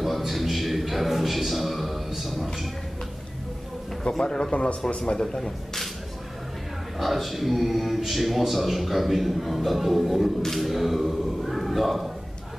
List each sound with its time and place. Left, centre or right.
0.0 s a sound: centre
4.2 s a man's voice: left
4.5 s a man's voice: left
4.8 s a man's voice: left
5.2 s speech: centre
7.0 s speech: centre